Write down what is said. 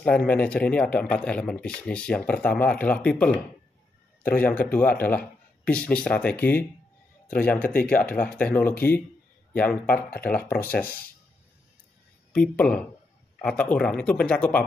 Line manager ini ada 4 elemen bisnis. Yang pertama adalah people. Terus yang kedua adalah bisnis strategi. Terus yang ketiga adalah teknologi. Yang empat adalah proses. People atau orang itu mencakup apa?